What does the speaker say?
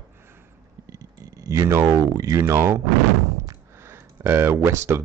West of